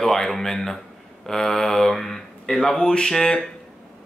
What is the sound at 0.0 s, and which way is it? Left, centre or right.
Speech, centre.